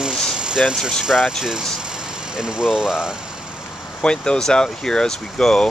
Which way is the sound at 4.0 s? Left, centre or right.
Centre.